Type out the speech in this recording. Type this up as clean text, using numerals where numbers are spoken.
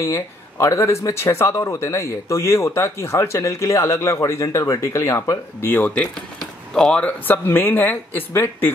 नहीं है। और अगर इसमें 6-7 और होते ना ये, तो ये होता कि हर चैनल के लिए अलग अलग हॉरिजॉन्टल वर्टिकल यहाँ पर दिए होते। और सब मेन है इसमें।